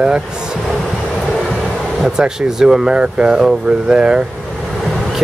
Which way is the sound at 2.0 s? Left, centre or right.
Centre.